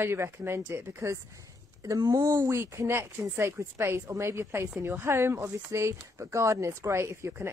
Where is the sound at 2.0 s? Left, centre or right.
Right.